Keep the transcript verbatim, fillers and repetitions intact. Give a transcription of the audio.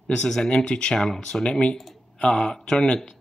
This is an empty channel. So let me uh, turn it.